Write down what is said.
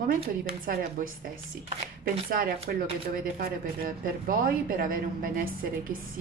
Momento di pensare a voi stessi, pensare a quello che dovete fare per voi, per avere un benessere che